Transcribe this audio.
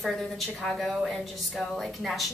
Further than Chicago and just go like national.